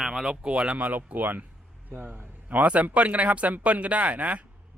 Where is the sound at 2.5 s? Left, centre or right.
Right.